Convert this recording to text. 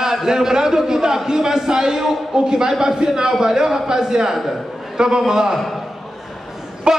Lembrando que daqui vai sair o que vai pra final, valeu, rapaziada? Então vamos lá.